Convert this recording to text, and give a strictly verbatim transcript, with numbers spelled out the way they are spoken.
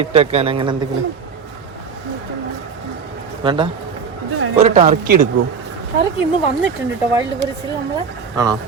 ഇട്ടേക്കാൻ അങ്ങനെ എന്തെങ്കിലും വേണ്ട. ഒരു ടർക്കി എടുക്കൂ. അവരൊക്കെ ഇന്ന് വന്നിട്ടുണ്ട് കേട്ടോ വൈൽഡ് ബെറീസിൽ നമ്മളെ. ആണോ?